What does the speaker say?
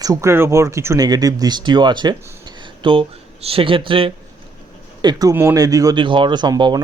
শুক্রের ওপর কিছু নেগেটিভ দৃষ্টিও আছে, তো সেক্ষেত্রে একটু মন এদিক ওদিক হওয়ারও সম্ভাবনা।